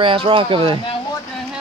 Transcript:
Ass rock over there. Now what the hell?